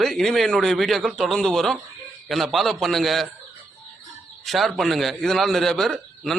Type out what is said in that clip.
இனிமேல் என்னுடைய வீடியோக்கள் தொடர்ந்து வரும். என்னை ஃபாலோ பண்ணுங்க, ஷேர் பண்ணுங்க. இதனால் நிறைய பேர்.